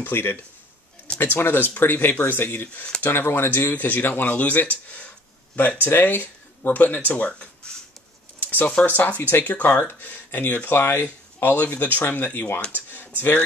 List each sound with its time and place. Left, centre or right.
0.0 s speech: left
7.1 s speech: left
12.7 s computer keyboard: left